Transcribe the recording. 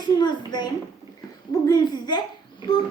Karşınızdayım. Bugün size bu